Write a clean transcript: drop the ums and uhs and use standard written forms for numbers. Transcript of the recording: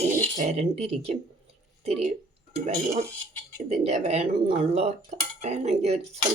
ഇങ്ങനെ പെരണ്ടിരിക്കും. ഇത്തിരി വെള്ളം ഇതിന്റെ വേണമെന്നുള്ളവർക്ക് വേണമെങ്കിൽ ഒരു.